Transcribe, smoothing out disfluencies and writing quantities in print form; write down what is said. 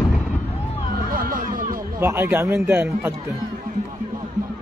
باقي كاع من دار المقدم.